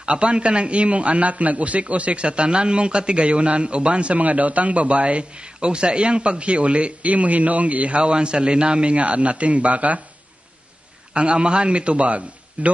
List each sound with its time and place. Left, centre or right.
0.0 s a man's voice: right
11.1 s a man's voice: right